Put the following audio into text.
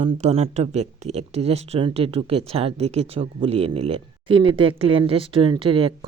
ধনাঢ্য ব্যক্তি একটি রেস্টুরেন্টে ঢুকে চারদিকে চোখ বুলিয়ে নিলেন। তিনি দেখলেন রেস্টুরেন্টের এক।